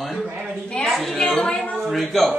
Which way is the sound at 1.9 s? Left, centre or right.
Centre.